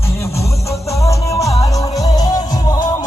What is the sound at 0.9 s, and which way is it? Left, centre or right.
Music, centre.